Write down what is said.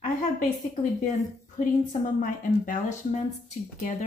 I have basically been putting some of my embellishments together.